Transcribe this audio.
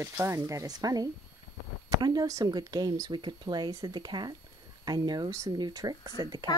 Good fun that is funny. I know some good games we could play, said the cat. I know some new tricks, said the cat.